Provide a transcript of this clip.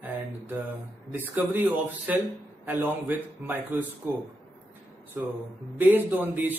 And the discovery of cell along with microscope. So based on these